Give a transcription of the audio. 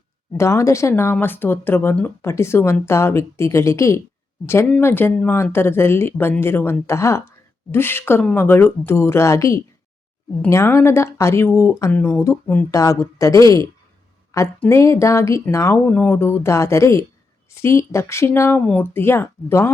ದ್ವಾದಶ ನಾಮ ಸ್ತೋತ್ರವನ್ನು ಪಠಿಸುವಂಥ ವ್ಯಕ್ತಿಗಳಿಗೆ ಜನ್ಮ ಜನ್ಮಾಂತರದಲ್ಲಿ ಬಂದಿರುವಂತಹ ದುಷ್ಕರ್ಮಗಳು ದೂರಾಗಿ ಜ್ಞಾನದ ಅರಿವು ಅನ್ನುವುದು ಉಂಟಾಗುತ್ತದೆ. 10ನೇದಾಗಿ ನಾವು ನೋಡುವುದಾದರೆ ಶ್ರೀ ದಕ್ಷಿಣಾಮೂರ್ತಿಯ.